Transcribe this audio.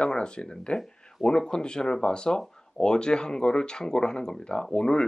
할 수 있는데 오늘 컨디션을 봐서 어제 한 거를 참고를 하는 겁니다. 오늘.